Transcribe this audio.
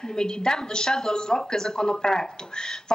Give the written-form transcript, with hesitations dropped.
Ми дійдемо лише до розробки законопроекту.